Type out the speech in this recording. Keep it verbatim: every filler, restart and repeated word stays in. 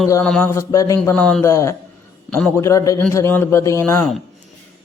காரணமாக first batting பண்ண வந்த நம்ம குஜராத் டைட்டன்ஸ் அணி வந்து பார்த்தீங்கன்னா.